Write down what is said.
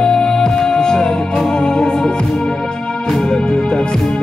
Proszę nie próbuj mnie zrozumieć, tyle pytań w sumie.